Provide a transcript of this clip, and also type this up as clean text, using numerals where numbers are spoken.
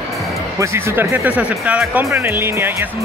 Pues si su tarjeta es aceptada, compren en línea y es